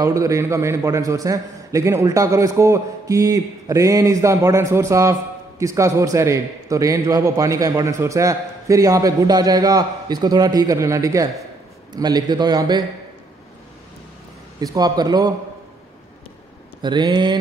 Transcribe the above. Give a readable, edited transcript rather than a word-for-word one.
Cloud rain का main important source है। लेकिन उल्टा करो इसको कि rain is the important source of, किसका सोर्स है रेन, तो रेन जो है वो पानी का इंपॉर्टेंट सोर्स है। फिर यहाँ पे गुड आ जाएगा, इसको थोड़ा ठीक कर लेना, ठीक है, मैं लिख देता हूँ यहाँ पे, इसको आप कर लो, रेन।